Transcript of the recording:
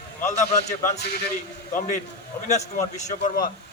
Malda ব্রাঞ্চের branch secretary comrade Abinash Kumar Vishwakarma.